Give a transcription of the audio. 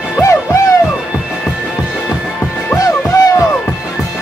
Woo, woo! Woo, woo!